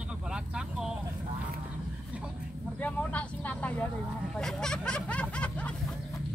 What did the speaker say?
Nyekel balacan kok. Ngerti mau nak sing nata ya deh apa ya.